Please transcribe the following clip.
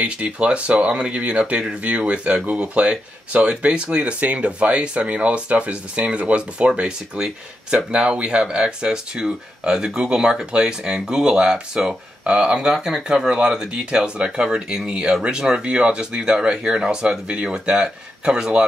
HD Plus. So I'm going to give you an updated review with Google Play. So it's basically the same device. I mean, all the stuff is the same as it was before, basically, except now we have access to the Google Marketplace and Google Apps. So I'm not going to cover a lot of the details that I covered in the original review. I'll just leave that right here, and also have the video with that. Covers a lot.